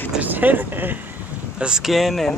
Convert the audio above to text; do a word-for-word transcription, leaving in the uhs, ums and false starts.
אז כן.